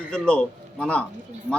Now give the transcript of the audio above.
మన.